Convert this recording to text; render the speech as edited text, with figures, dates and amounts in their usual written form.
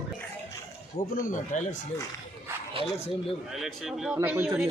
Open ఉంది madam, toilets లేవు, toilets ఏం లేవు. అన్న కొంచెం.